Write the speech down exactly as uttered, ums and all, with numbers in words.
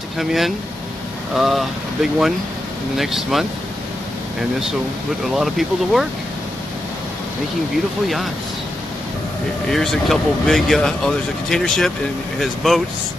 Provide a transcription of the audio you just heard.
To come in, uh, a big one in the next month, and this will put a lot of people to work, making beautiful yachts. Here's a couple big, uh, oh, there's a container ship and it has boats.